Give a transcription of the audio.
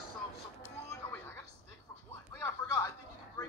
Some wood. Oh wait, I got a stick from what? Oh yeah, I forgot. I think you can break.